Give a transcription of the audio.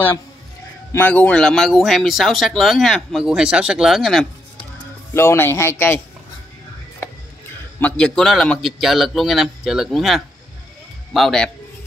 Em. Magu này là Magu 26 sắt lớn ha, Magu 26 sắt lớn anh em. Lô này hai cây. Mặt giật của nó là mặt giật trợ lực luôn anh em, trợ lực luôn ha. Bao đẹp.